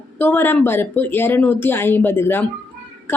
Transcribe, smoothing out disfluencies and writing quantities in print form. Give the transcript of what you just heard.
துவரம் பருப்பு 250 கிராம்.